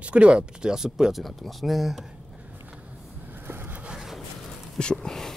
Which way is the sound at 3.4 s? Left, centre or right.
Right.